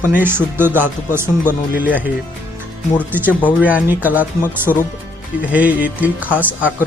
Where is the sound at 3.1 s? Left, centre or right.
Centre.